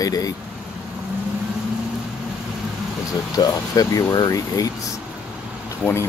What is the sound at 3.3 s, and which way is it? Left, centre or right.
Speech, left.